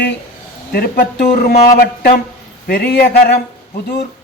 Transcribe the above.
திருப்பத்தூர் மாவட்டம் பெரியகரம் புதூர்.